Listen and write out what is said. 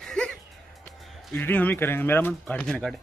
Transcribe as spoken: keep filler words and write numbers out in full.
Editing हम ही करेंगे, मेरा मन काट देने काटे।